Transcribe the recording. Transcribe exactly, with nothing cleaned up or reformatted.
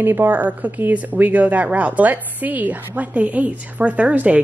Candy bar or cookies, we go that route. Let's see what they ate for Thursday.